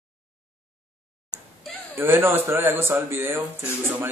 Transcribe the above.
Y bueno, espero les haya gustado el video. Si les gustó,